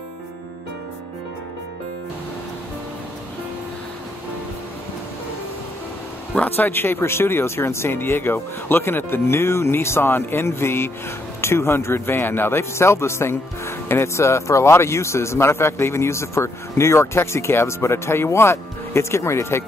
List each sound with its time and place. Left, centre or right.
6.5 s a man's voice: left